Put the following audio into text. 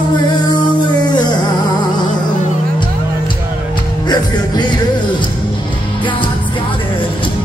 If you need it, God's got it.